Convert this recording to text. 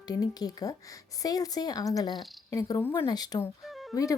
அப்படின்னு கேட்க, சேல்ஸே ஆகலை, எனக்கு ரொம்ப நஷ்டம், வீடு.